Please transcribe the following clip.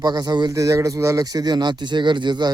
कसा होईल त्याच्याकडे सुद्धा लक्ष देणं अतिशय गरजेचं आहे.